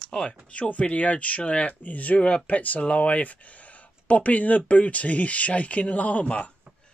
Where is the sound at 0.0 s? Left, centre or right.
Centre.